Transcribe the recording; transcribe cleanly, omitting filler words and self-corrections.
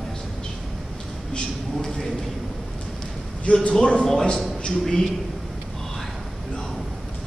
Message. You should motivate people. Your tone of voice should be high, low.